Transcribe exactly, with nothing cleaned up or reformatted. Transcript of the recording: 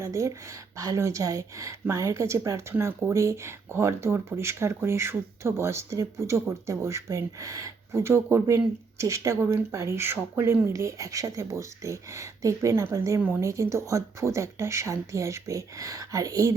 আপনাদের ভালো যায়। মায়ের কাছে প্রার্থনা করে ঘর দোর পরিষ্কার করে শুদ্ধ বস্ত্রে পুজো করতে বসবেন। পুজো করবেন, চেষ্টা করবেন বাড়ির সকলে মিলে একসাথে বসতে। দেখবেন আপনাদের মনে কিন্তু অদ্ভুত একটা শান্তি আসবে। আর এই।